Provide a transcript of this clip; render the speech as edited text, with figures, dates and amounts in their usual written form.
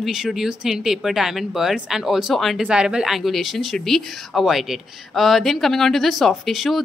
We should use thin taper diamond burrs, and also undesirable angulation should be avoided. Then coming on to the soft tissue.